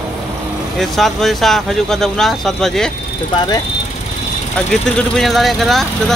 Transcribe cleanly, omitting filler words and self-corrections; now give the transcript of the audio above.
7 ᱵᱟᱡᱮ ᱥᱟᱶ ᱦᱤᱡᱩᱜ ᱠᱟᱱ ᱛᱟᱵᱚᱱᱟ, 7 ᱵᱟᱡᱮ ᱥᱮᱛᱟᱜ ᱨᱮ᱾ ᱟᱨ ᱜᱤᱛᱤᱞ ᱜᱟᱹᱰᱤ ᱯᱮ ᱧᱮᱞ ᱫᱟᱲᱮᱭᱟᱜ ᱠᱟᱱᱟ, ᱥᱮᱛᱟᱜ।